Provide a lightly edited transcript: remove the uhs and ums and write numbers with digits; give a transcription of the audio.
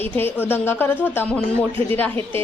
इथे दंगा करत होता म्हणून मोठे दीर आहेत ते.